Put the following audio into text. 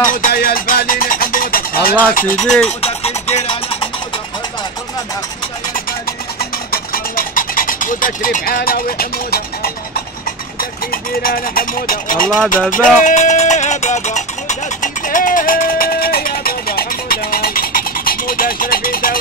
حموده يا البالين حموده. الله سيدي. حموده كي الجيران حموده. الله طلنا معاك حموده يا البالين حموده. الله حموده شريف علاوي حموده. الله حموده كي الجيران حموده. الله بابا. يا بابا حموده سيدي يا بابا حموده. حموده شريف.